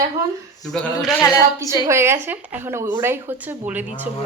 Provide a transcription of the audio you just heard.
এখন দুটো খেলা। লুডো খেলা সব কিছু হয়ে গেছে, এখন ওরাই হচ্ছে বলে দিচ্ছে।